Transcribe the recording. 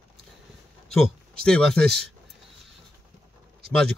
So stay with us. It's Magical.